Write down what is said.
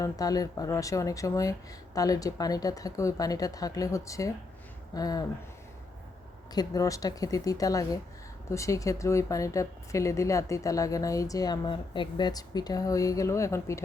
তালের রসে অনেক সময় তালের যে পানিটা থাকে, ওই পানিটা থাকলে হচ্ছে রসটা খেতে তিতা লাগে। তো সেই ক্ষেত্রে ওই পানিটা ফেলে দিলে আর তিতা লাগে না। এই যে আমার এক ব্যাচ পিঠা হয়ে গেল। এখন পিঠা।